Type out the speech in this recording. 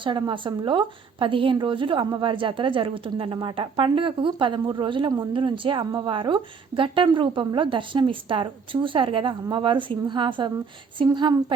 ఆషాఢ మాసంలో 15 రోజులు అమ్మవారి జాతర జరుగుతుందన్నమాట. పండుగకు 13 రోజుల ముందు నుంచే అమ్మవారు ఘట్టం రూపంలో దర్శనమిస్తారు. చూశారు కదా, అమ్మవారు సింహం.